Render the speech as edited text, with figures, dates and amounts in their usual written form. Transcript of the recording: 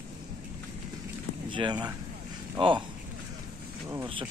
Idziemy. O! Kurczę.